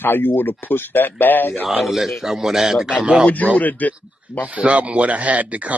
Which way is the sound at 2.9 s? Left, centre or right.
Right.